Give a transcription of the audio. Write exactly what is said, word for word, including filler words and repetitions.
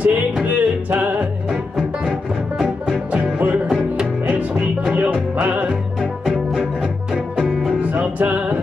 Take the time to work and speak your mind. Sometimes.